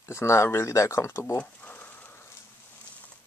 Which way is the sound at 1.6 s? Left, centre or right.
Left.